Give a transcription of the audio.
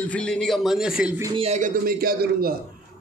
Selfie लेने का मन है, सेल्फी नहीं आएगा तो मैं क्या करूँगा।